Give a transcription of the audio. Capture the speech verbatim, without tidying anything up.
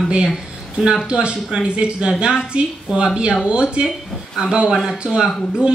Mbeya. Tunatoa shukrani zetu za dhati kwa wabia wote ambao wanatoa huduma.